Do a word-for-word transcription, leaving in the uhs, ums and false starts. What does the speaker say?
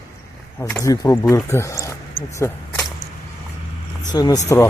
Аж дві пробирки. Це, це не страшно.